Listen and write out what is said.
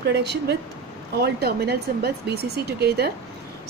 Production with all terminal symbols BCC together.